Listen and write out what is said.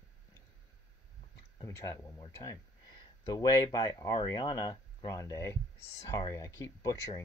Let me try it one more time. The Way by Ariana Grande. Sorry, I keep butchering.